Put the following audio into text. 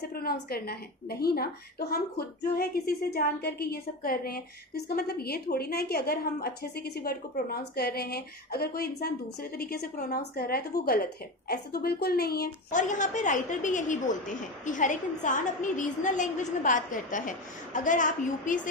Pronounce करना है? नहीं ना। तो हम खुद जो है किसी से जान करके ये सब कर रहे हैं, तो इसका मतलब ये थोड़ी ना है कि अगर हम अच्छे से किसी वर्ड को प्रोनाउंस कर रहे हैं, अगर कोई इंसान दूसरे तरीके से प्रोनाउंस कर रहा है तो वो गलत है, ऐसा तो बिल्कुल नहीं है। और यहाँ पे राइटर भी यही बोलते हैं कि हर एक इंसान अपनी रीजनल लैंग्वेज में बात करता है। अगर आप यूपी से